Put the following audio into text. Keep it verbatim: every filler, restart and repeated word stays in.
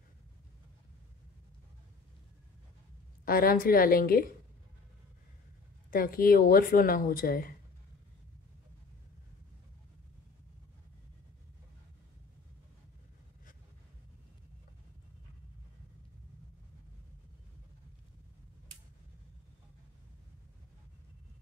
आराम से डालेंगे ताकि ये ओवरफ्लो ना हो जाए।